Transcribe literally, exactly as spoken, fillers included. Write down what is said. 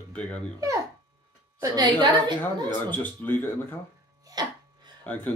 Big anyway. Yeah. But there you go. So, yeah, That'd be handy. I Nice one. just leave it in the car. Yeah. I can.